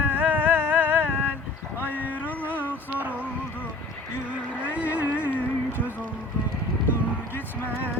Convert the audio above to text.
Ayrılık zor oldu, yüreğim köz oldu. Dur gitme.